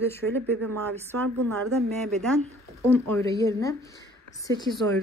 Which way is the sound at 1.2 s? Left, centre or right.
Right.